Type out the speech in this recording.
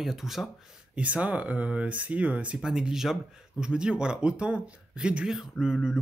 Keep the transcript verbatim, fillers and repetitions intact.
Il y a tout ça. Et ça, euh, c'est euh, c'est pas négligeable. Donc je me dis, voilà, autant réduire le, le- le